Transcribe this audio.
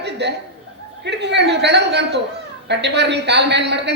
ಇದ್ದೆ, ಕಿಟಕಿ ಕಂಡು ಕಣಂಗ್ ಕಾಣ್ತು. ಕಟ್ಟಿ ಬಾರ್ ಹಿಂಗ್ ಕಾಲ್ ಮ್ಯಾನ್ ಮಾಡ್ಕೊಂಡು.